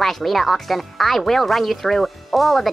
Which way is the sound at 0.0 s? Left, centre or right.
Centre.